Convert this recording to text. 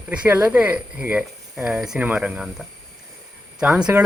ಕೃಷಿ ಅಲ್ಲದೆ ಹೀಗೆ ಸಿನಿಮಾ ರಂಗ ಅಂತ ಚಾನ್ಸ್ಗಳು.